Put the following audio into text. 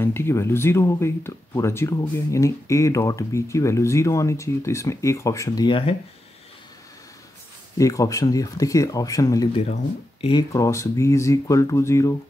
90 की वैल्यू 0 हो गई, तो पूरा 0 हो गया, यानी ए डॉट बी की वैल्यू 0 आनी चाहिए। तो इसमें एक ऑप्शन दिया है, एक ऑप्शन दिया, देखिए ऑप्शन में लिख दे रहा हूँ, A cross B is equal to 0।